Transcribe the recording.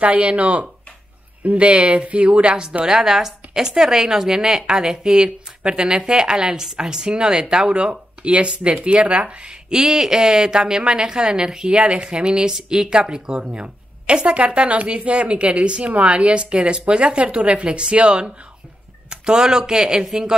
Está lleno de figuras doradas. Este rey nos viene a decir, pertenece al signo de Tauro y es de tierra, y también maneja la energía de Géminis y Capricornio. Esta carta nos dice, mi queridísimo Aries, que después de hacer tu reflexión, todo lo que el 5